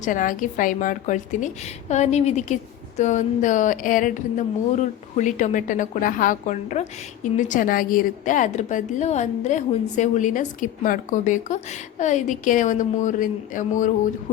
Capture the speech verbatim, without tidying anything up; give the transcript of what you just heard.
ಚೆನ್ನಾಗಿ ಫ್ರೈ ಮಾಡ್ಕೊಳ್ತೀನಿ. ನೀವು ಇದಕ್ಕೆ ಒಂದು ಎರಡರಿಂದ ಮೂರು ಹುಳಿ ಟೊಮೆಟೊನ ಕೂಡ ಹಾಕ್ಕೊಂಡ್ರು ಇನ್ನೂ ಚೆನ್ನಾಗಿರುತ್ತೆ. ಅದ್ರ ಬದಲು ಅಂದರೆ ಹುಣಸೆ ಹುಳಿನ ಸ್ಕಿಪ್ ಮಾಡ್ಕೋಬೇಕು. ಇದಕ್ಕೆ ಒಂದು ಮೂರರಿಂದ ಮೂರು.